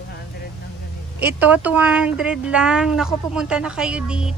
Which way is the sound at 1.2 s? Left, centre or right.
Centre.